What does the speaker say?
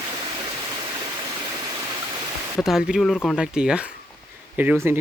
അപ്പോൾ താല്പര്യമുള്ളവർ കോൺടാക്റ്റ് ചെയ്യുക. 70 സെൻറ്റ്.